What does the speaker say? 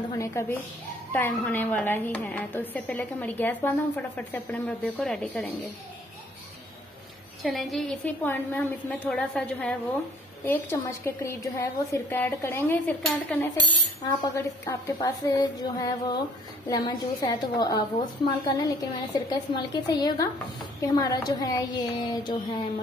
होने का भी टाइम होने वाला ही है, तो इससे पहले कि हमारी गैस बंद हो, हम फटाफट से अपने मुरब्बे को रेडी करेंगे। चलें जी, इसी पॉइंट में हम इसमें थोड़ा सा जो है वो 1 चम्मच के करीब जो है वो सिरका ऐड करेंगे। सिरका ऐड करने से आप अगर आपके पास जो है वो लेमन जूस है तो वो इस्तेमाल कर लें, लेकिन मैंने सिरका इस्तेमाल किया। इससे ये होगा कि हमारा जो है ये जो है।